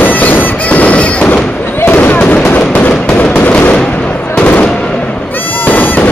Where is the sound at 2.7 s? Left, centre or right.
Left.